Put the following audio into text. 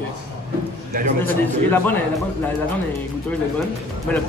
La viande La viande est goûteuse, est bonne, mais le